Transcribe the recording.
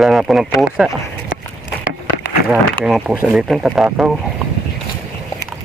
Wala na po ng pusa. Grabe po yung mga pusa dito, ang tatakaw.